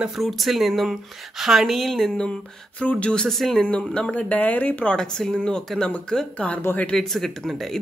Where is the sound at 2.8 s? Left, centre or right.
Left.